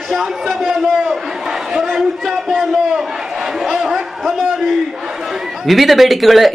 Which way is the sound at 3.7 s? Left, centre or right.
Centre.